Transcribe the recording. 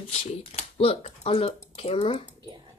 Look on the camera. Yeah.